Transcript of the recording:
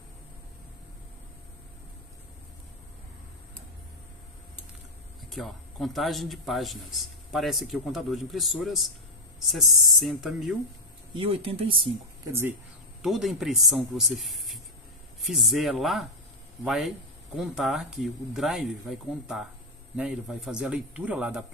Aqui, ó, contagem de páginas. Aparece aqui o contador de impressoras, 60.085. Quer dizer, toda a impressão que você fizer lá vai contar aqui, o drive vai contar, né? Ele vai fazer a leitura lá da